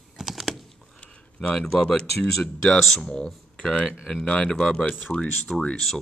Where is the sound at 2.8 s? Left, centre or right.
Centre.